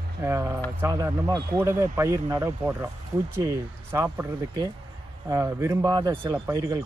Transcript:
சாதாரணமாக கூடவே பயிர் நடவு போடுறோம். பூச்சி சாப்பிட்றதுக்கு விரும்பாத சில பயிர்கள்.